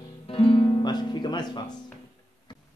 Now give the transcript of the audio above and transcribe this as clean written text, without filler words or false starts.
Eu acho que fica mais fácil.